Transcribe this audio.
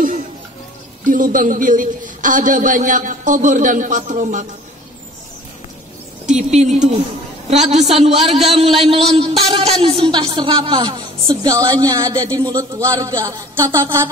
Di lubang bilik ada banyak obor dan patromak. Di pintu, ratusan warga mulai melontarkan sumpah serapah. Segalanya ada di mulut warga. Kata-kata.